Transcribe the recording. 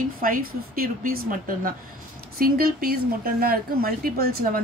550 rupees மட்டும்தான். Single piece மட்டும்தான் இருக்குது. மல்டிபிள்ஸில் வந்து.